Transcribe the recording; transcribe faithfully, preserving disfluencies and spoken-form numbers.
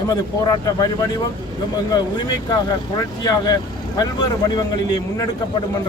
எமது போராட்ட வடிவம் எங்கள் உரிமைக்காக தொடர்ச்சியாக பல்வேறு வடிவங்களிலே முன்னெடுக்கப்படும் என்ற.